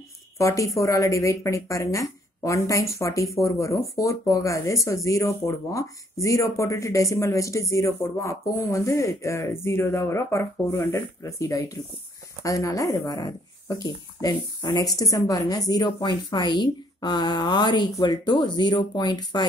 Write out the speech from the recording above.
44ஆல் divide பண்ணி பாருங்க. 1 times 44 வரும். 4 போகாது. ஸோ 0 போடுவோம். 0 போட்டுட்டு டெசிமல் வச்சுட்டு 0 போடுவோம். அப்பவும் வந்து 0 தான் வரும். அப்புறம் 400 ப்ரொசீட் ஆகிட்டு இருக்கும். அதனால இது வராது. Okay, then next sum பாருங்க. 0.5 r equal to 0.5.